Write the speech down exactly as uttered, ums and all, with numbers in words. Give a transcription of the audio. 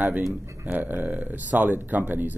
Having uh, uh, solid companies.